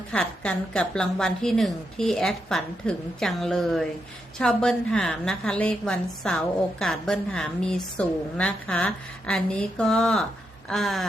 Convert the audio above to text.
ขัดกันกับรางวัลที่1ที่แอดฝันถึงจังเลย ชอบเบิ้ลหามนะคะ เลขวันเสาร์โอกาสเบิ้ลหามมีสูงนะคะ อันนี้ก็